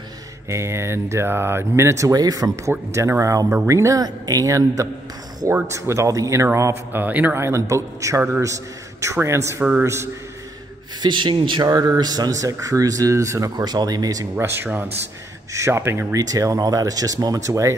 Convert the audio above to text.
And minutes away from Port Denarau Marina and the port with all the inner island boat charters, transfers, fishing charters, sunset cruises, and of course all the amazing restaurants, shopping and retail and all that is just moments away.